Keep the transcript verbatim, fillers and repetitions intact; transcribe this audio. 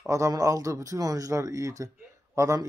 Adamın aldığı bütün oyuncular iyiydi. Adam.